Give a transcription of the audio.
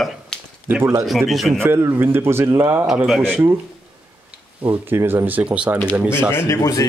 Depi w fin fè l, ou vin depoze l la avèk bwòs ou. Ok, mezanmi, se konsa, mezanmi, sa se. Depoze.